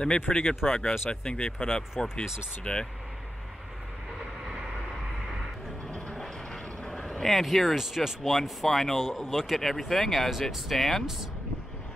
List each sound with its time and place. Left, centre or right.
0.3 s speech: centre
5.9 s train: left
6.1 s vehicle: centre
7.8 s speech: centre